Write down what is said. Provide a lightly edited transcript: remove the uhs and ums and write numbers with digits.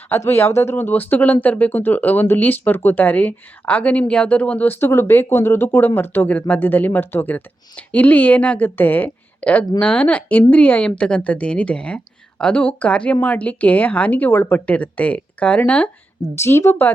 ಅಥವಾ ಯಾವುದಾದ್ರೂ ಒಂದು ವಸ್ತುಗಳನ್ನು ತರಬೇಕು ಅಂತ ಒಂದು ಲೀಸ್ಟ್ ಬರ್ಕೋತಾರೆ. ಆಗ ನಿಮ್ಗೆ ಯಾವುದಾದ್ರು ಒಂದು ವಸ್ತುಗಳು ಬೇಕು ಅಂದ್ರದು ಕೂಡ ಮರ್ತೋಗಿರುತ್ತೆ, ಮಧ್ಯದಲ್ಲಿ ಮರ್ತೋಗಿರುತ್ತೆ. ಇಲ್ಲಿ ಏನಾಗುತ್ತೆ, ಜ್ಞಾನ ಇಂದ್ರಿಯ ಎಂಬತಕ್ಕಂಥದ್ದೇನಿದೆ ಅದು ಕಾರ್ಯ ಮಾಡಲಿಕ್ಕೆ ಹಾನಿಗೆ ಒಳಪಟ್ಟಿರುತ್ತೆ. ಕಾರಣ ಜೀವಬಾಧ್ಯತೆ.